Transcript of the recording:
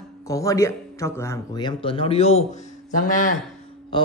Có gọi điện cho cửa hàng của em Tuấn Audio Giang Na.